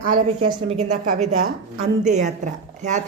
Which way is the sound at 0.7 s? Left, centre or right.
Right.